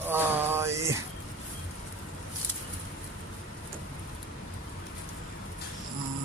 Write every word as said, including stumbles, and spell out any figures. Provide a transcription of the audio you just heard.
Ai.